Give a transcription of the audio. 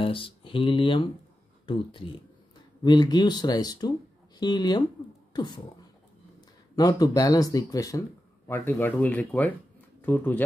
Plus helium 2 3 will gives rise to helium 2 4. Now to balance the equation, what will require? 2 2.